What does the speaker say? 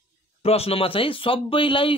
प्रश्नमा चाहिँ सबैलाई।